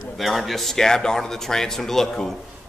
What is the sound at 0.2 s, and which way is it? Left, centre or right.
Speech, centre.